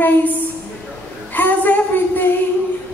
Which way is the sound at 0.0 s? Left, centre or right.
Left.